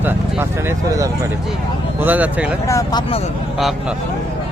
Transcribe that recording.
পাঁচটা নিয়ে চলে যাবে বাড়ি। কোথায় যাচ্ছে এগুলো? এটা পাবনা যাবে। পাবনা।